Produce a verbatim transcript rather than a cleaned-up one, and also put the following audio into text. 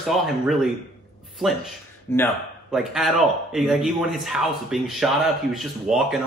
Saw him really flinch. No. Like, at all. Like, even when his house was being shot up, he was just walking.